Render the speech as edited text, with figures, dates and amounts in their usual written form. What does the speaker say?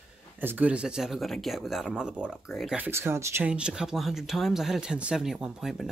As good as it's ever gonna get without a motherboard upgrade. Graphics cards changed a couple of hundred times. I had a 1070 at one point, but